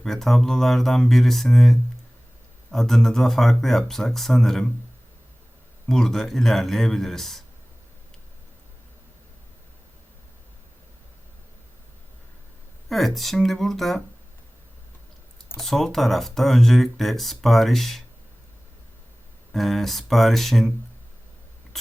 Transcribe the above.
Ve tablolardan birisini adını da farklı yapsak sanırım burada ilerleyebiliriz. Evet, şimdi burada sol tarafta öncelikle siparişin.